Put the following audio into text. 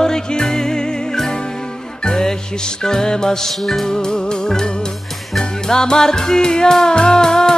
Έχεις στο αίμα σου την αμαρτία.